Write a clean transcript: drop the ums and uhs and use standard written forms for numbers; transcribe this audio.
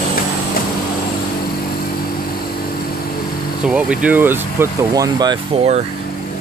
So what we do is put the 1x4.